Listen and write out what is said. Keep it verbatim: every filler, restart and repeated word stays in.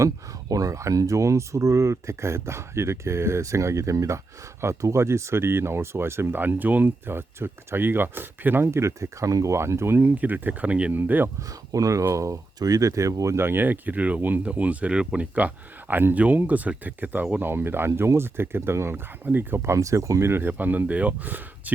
오늘 안 좋은 수를 택하였다, 이렇게 생각이 됩니다. 아, 두 가지 설이 나올 수가 있습니다. 안 좋은, 저, 저, 자기가 편한 길을 택하는 거와 안 좋은 길을 택하는 게 있는데요. 오늘 어, 조희대 대법원장의 길을 운, 운세를 보니까 안 좋은 것을 택했다고 나옵니다. 안 좋은 것을 택했다는 걸 가만히 그 밤새 고민을 해봤는데요.